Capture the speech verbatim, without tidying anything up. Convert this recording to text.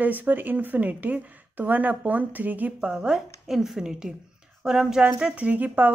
इस पर इन्फिनिटी, तो one upon three की पावर इन्फिनिटी। और हम जानते हैं थ्री की पावर।